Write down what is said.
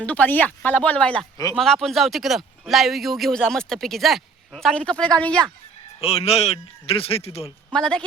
दुपारी या मला बोलवायला. हो. मग आपण जाऊ तिकडं, लाईव्ह घेऊ घेऊ जा मस्तपैकी जा. चांगली कपडे घालून या. हो ना, ड्रेस आहे ती दोन. मला द्या की.